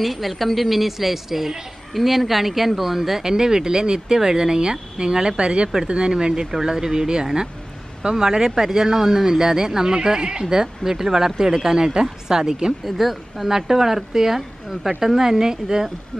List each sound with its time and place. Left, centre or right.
0.0 s speech: centre; by 10.4 s right
10.4 s speech: centre
12.8 s speech: centre